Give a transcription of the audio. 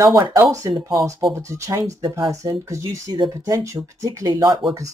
No one else in the past bothered to change the person because you see the potential, particularly light workers.